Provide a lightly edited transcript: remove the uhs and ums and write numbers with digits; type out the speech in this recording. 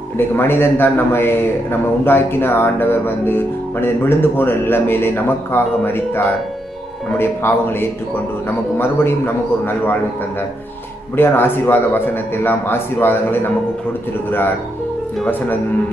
இன்றைக்கு மனிதன் தான் நம்மை உண்டாக்கின ஆண்டவர் வந்து மனிதன் விழுந்து போன நிலைமையிலே நமக்காக மரித்தார். நம்முடைய பாவங்களை ஏற்றுக்கொண்டு நமக்கு மறுபடியும் நமக்கு ஒரு நல்வாழ்வை தந்தார். இப்படியான ஆசீர்வாத வசனத்தை எல்லாம் ஆசீர்வாதங்களை நமக்கு கொடுத்திருக்கிறார். இந்த வசனம்.